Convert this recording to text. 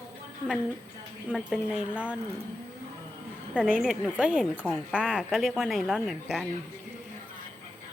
มันเป็นไนล่อน แต่ในเน็ตหนูก็เห็นของป้าก็เรียกว่าไนล่อนเหมือนกัน